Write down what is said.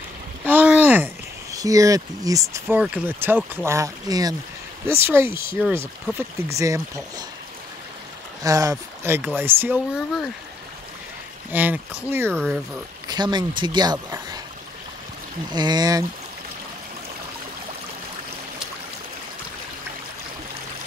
All right, here at the East Fork of the Toklat, and this right here is a perfect example of a glacial river and a clear river coming together. And